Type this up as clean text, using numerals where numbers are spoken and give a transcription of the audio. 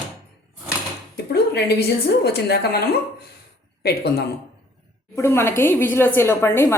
ఇప్పుడు 2 విజిల్స్ వచ్చిన దాకా మనము పెట్టుకుందాము. ఇప్పుడు మనకి విజిల్ వచ్చేలోపండి.